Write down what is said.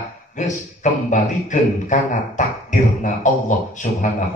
Geus kembalikan kana takdirna Allah Subhanahu.